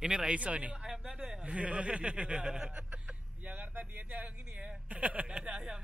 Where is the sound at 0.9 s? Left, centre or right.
Centre.